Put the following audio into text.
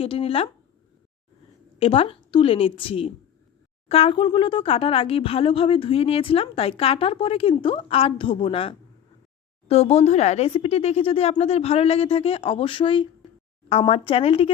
কেটে নিলাম। এবার তুলে নিচ্ছি। কারকলগুলো তো কাটার আগেই ভালোভাবে ধুয়ে নিয়েছিলাম, তাই কাটার পরে কিন্তু আর ধোবো না। তো বন্ধুরা, রেসিপিটি দেখে যদি আপনাদের ভালো লাগে থাকে অবশ্যই আমার চ্যানেলটিকে